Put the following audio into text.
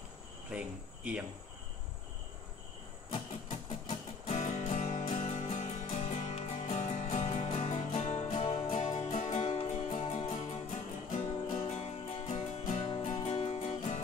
เพลงเอียง